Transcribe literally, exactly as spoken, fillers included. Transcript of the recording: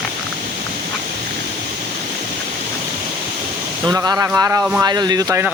Nung nakaraang araw mga idol, dito tayo.